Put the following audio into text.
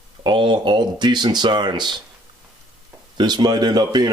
All decent signs. This might end up being